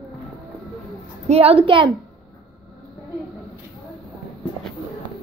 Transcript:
Hier, houd de cam.